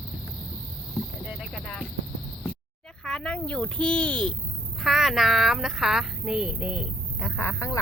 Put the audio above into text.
ได้กันนะ นะคะนั่งอยู่ที่ท่าน้ำนะคะ นี่นี่นะคะ ข้างหลัง